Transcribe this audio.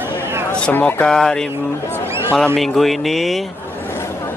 Semoga hari malam minggu ini.